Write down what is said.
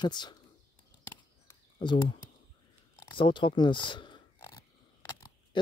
Jetzt. Also sautrockenes.